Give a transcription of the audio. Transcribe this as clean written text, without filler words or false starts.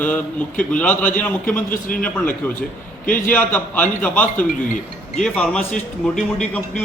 ગુજરાત રાજ્યના મુખ્યમંત્રીશ્રીને પણ લખ્યો છે કે જે આની તપાસ થવી જોઈએ. જે ફાર્માસિસ્ટ મોટી મોટી કંપનીઓ.